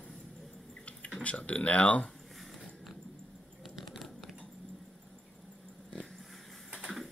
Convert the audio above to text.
which I'll do now.